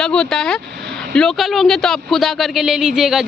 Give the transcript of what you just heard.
अलग होता है। लोकल होंगे तो आप खुद आकर के ले लीजिएगा।